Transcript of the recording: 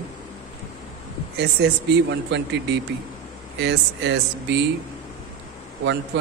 SSB 120 DP, SSB 120.